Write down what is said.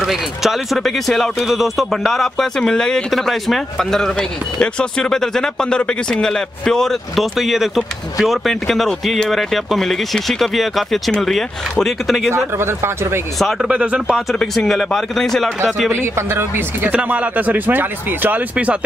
रुपए की। 40 रुपए की सेल आउट हुई। तो दोस्तों भंडार आपको ऐसे मिल जाएगा। ये कितने प्राइस में है? 15 रुपए की। 180 रुपए दर्जन है, 15 रुपए की सिंगल है। प्योर दोस्तों ये देखो प्योर पेंट के अंदर होती है, ये वैरायटी आपको मिलेगी। शीशी का भी है, काफी अच्छी मिल रही है। और ये कितने की है सर? 60 रुपए दर्जन, 5 रुपए की। 60 रुपए दर्जन, 5 रुपए की सिंगल है। बाहर कितने की सेल आउट जाती है? 15 रुपए 20 की। कितना माल आता है सर इसमें? 40 पीस। 40 पीस आते।